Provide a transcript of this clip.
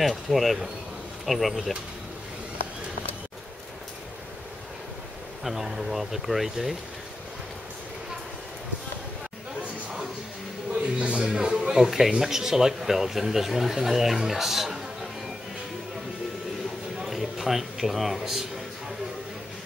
Yeah, whatever. I'll run with it. And on a rather grey day. Okay, much as I like Belgium, there's one thing that I miss. A pint glass.